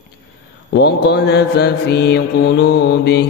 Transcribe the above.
وقذف في قلوبهم.